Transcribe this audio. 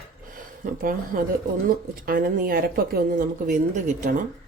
അപ്പോൾ അത് ഒന്ന് അനന്ന് ഈ അരപ്പൊക്കെ ഒന്ന് നമുക്ക് വെന്ത് കിട്ടണം.